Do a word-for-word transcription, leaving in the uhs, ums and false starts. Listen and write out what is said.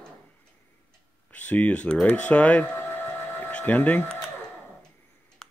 C is the right side, extending.